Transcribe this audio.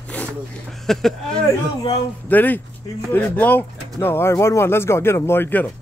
Hey, bro. Did he? Did he blow? No. All right, 1-1. Let's go. Get him, Lloyd. Get him.